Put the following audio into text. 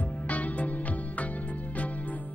(no speech)